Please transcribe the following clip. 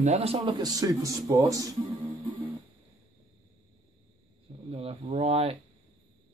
Now let's have a look at Super Sports. So, left, right.